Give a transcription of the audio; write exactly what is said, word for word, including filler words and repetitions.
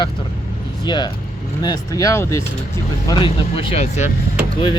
Трактор є, не стояв десь в якихось бариг на площадці, а коли він.